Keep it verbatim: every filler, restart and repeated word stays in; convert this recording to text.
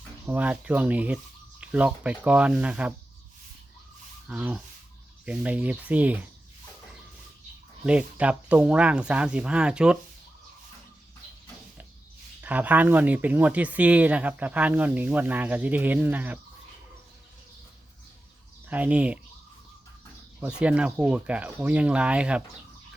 เพราะว่าช่วงนี้เฮ็ดล็อกไปก่อนนะครับ เอา เพียงใด FC เลขดับตรงร่าง สามสิบห้า ชุด ถ้าผ่านงวดนี้เป็นงวดที่สี่นะครับ ถ้าผ่านงวดนี้งวดหน้าก็จะได้เห็นนะครับ ท้ายนี้ พอเซียนนาพูกะผมยังหลายครับ